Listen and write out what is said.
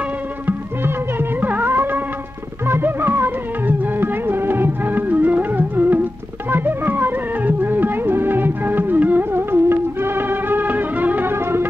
நீங்கி நின்றாலும் மதிமாறி உங்கள் நேசம் மறவேன், மதிமாறி உங்கள் நேசம் மறவேன்.